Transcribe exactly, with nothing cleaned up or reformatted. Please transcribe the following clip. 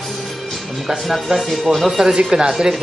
昔懐かしいこうノスタルジックなテレビ。